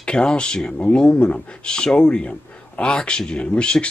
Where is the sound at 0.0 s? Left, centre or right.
Centre.